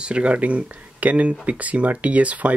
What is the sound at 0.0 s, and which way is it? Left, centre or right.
Speech, right.